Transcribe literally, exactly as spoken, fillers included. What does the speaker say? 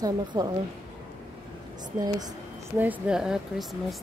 Sama ko, oh. It's nice. It's nice the uh, Christmas.